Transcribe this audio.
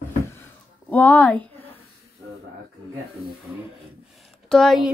Why? So that I can get them if I need them. طيب.